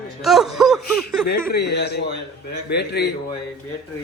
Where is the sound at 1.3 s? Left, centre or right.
Left.